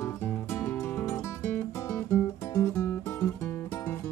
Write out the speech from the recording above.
(no speech)